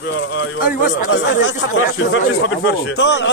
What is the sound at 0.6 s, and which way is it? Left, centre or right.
Speech, left.